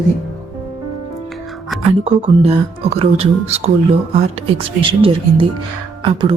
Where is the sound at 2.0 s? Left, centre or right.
Centre.